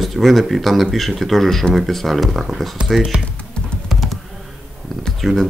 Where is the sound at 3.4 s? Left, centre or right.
Centre.